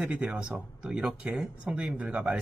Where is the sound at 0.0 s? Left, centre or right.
Centre.